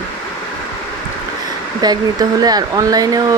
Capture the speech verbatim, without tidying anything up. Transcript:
Bag নিতে হলে। আর অনলাইনেও।